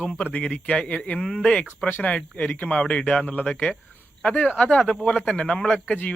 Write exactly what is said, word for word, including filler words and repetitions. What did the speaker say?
പ്രതികരിക്കുക, എ- എന്ത് എക്സ്പ്രഷൻ ആയിരിക്കും അവിടെ ഇടുക എന്നുള്ളതൊക്കെ അത് അത് അതുപോലെ തന്നെ നമ്മളൊക്കെ ജീവി.